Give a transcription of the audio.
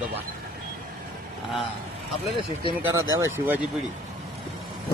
बा. हा, आपल्याला सिस्टम करा द्यावा शिवाजी पिढी.